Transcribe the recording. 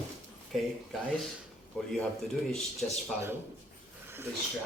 Okay, guys, all you have to do is just follow the instructions.